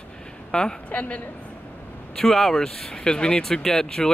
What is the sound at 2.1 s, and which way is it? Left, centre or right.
Speech, centre.